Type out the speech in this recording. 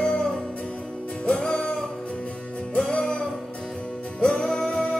Oh, oh, oh.